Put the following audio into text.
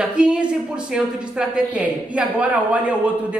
15% de extrato etéreo. E agora olha outro detalhe.